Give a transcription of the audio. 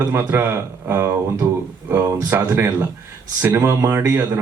ಮಾತ್ರ ಒಂದು ಸಾಧನೆ ಅಲ್ಲ. ಸಿನಿಮಾ ಮಾಡಿ ಅದನ್ನು.